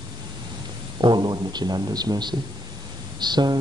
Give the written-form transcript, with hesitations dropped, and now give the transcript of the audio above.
Or Lord Nityananda's mercy. So